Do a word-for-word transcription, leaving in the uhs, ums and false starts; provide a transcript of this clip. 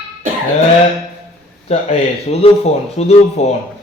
হ্যাঁ, এই শুধু ফোন, শুধু ফোন।